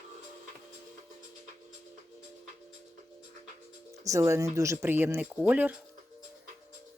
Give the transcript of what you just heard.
Зелений дуже приємний колір.